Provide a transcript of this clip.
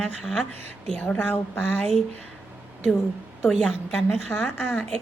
นะคะ เดี๋ยวเราไป ดูตัวอย่างกันนะคะ